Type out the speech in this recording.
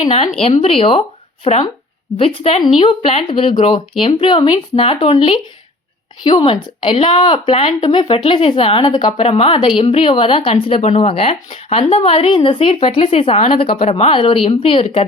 An embryo from which the new plant will grow. Embryo means not only humans, எல்லா பிளான்ட்டுமே fertilisation ஆனதுக்கு அப்புறமா அதை எம்ப்ரியோவாக தான் கன்சிடர் பண்ணுவாங்க. அந்த மாதிரி இந்த சீட் ஃபெர்டிலைசேஷன் ஆனதுக்கு அப்புறமா அதில் ஒரு எம்ப்ரியோ இருக்குது.